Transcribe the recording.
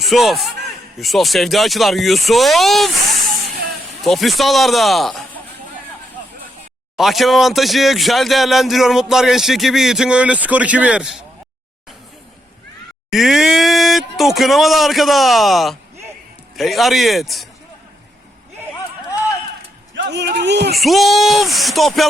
Yusuf. Yusuf sevdi açılar. Yusuf. Top üst ağlarda. Hakem avantajı güzel değerlendiriyor Mutlular Gençlik ekibi. Yiğit'in golüyle skor 2-1. Yiğit dokunamadı arkada. Tekrar Yiğit. Yusuf top.